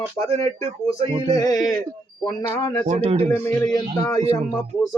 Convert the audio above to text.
18 பூசையிலே பொன்னான சனிக்கிழமையிலே என் தாய் அம்மா பூச.